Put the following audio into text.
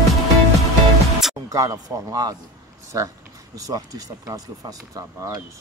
Um cara formado, certo? Eu sou artista plástico, eu faço trabalhos.